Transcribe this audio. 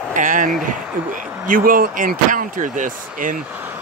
And you will encounter this in